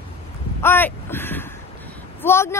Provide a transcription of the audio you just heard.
Alright. Vlog